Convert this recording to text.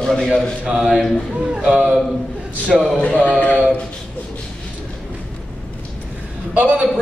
Running out of time. Up on the